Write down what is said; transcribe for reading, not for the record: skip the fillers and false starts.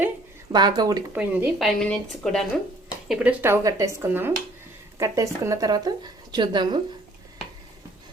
బాగా ఉడికిపోయింది 5 మినిట్స్ కూడాను. ఇప్పుడు స్టవ్ కట్టేసుకుందాము. కట్టేసుకున్న తర్వాత చూద్దాము.